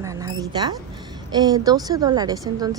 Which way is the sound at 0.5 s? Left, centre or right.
Centre.